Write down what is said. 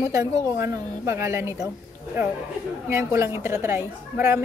Nakalimutan ko kung anong pangalan nito. So, ngayon ko lang itra-try. Marami.